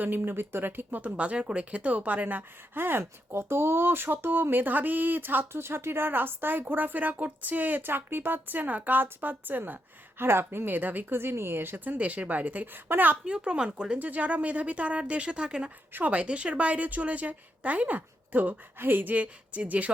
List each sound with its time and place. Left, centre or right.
0.0 s speech: right
5.5 s speech: right
10.2 s speech: right
10.7 s speech: right
11.2 s speech: right
11.9 s speech: right
13.2 s speech: right
14.0 s speech: right
15.9 s speech: right
16.1 s speech: right